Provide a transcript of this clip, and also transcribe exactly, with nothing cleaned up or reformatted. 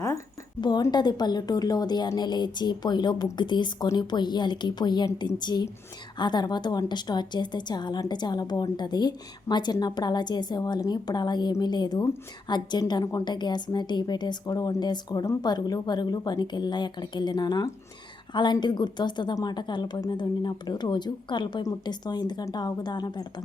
బాగుంటుంది పల్లెటూరులో ఉదయాన్నే లేచి పొయ్యిలో బుగ్గు తీసుకొని పొయ్యి అలికి పొయ్యి అంటించి ఆ తర్వాత వంట స్టార్ట్ చేస్తే చాలా అంటే చాలా బాగుంటుంది. మా చిన్నప్పుడు అలా చేసేవాళ్ళమి, ఇప్పుడు అలా ఏమీ లేదు. అర్జెంట్ అనుకుంటే గ్యాస్ మీద టీ పెట్టేసుకోవడం, వండేసుకోవడం, పరుగులు పరుగులు పనికి వెళ్ళినా ఎక్కడికి వెళ్ళినా అలాంటిది గుర్తొస్తుంది అన్నమాట. కర్రల పొయ్యి మీద వండినప్పుడు రోజు కర్రల పొయ్యి ముట్టిస్తాం, ఎందుకంటే ఆవుకు దానా పెడతాం.